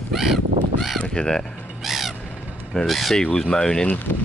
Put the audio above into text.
Look at that. Now the seagulls moaning.